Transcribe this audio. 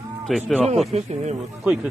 To je prema Kotu. Koji?